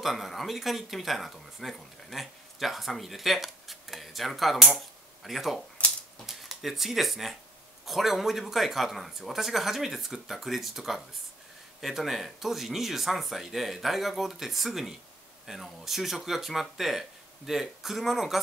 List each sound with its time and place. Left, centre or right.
0.0 s speech: centre
5.8 s typewriter: left
6.2 s speech: centre